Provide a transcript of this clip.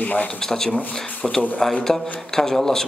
Ajetom. Staćemo kod tog ajeta. Kaže Allah.